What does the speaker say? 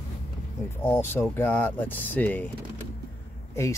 We've also got, let's see, a